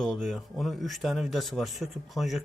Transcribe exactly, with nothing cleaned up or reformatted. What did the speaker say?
Oluyor. Onun üç tane vidası var. Söküp konjektör.